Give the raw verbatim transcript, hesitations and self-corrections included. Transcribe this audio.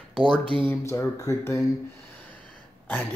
Board games are a good thing. And